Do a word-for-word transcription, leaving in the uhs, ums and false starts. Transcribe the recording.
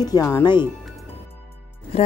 யானை.